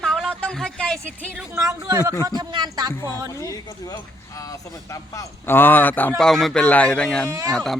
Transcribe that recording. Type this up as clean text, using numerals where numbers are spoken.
เหมาเราต้องเข้าใจสิทธิลูกน้องด้วยว่าเขาทำงานตากฝน นี้ก็ถือว่าสำเร็จตามเป้า อ๋อตามเป้าไม่เป็นไรถ้างั้นตาม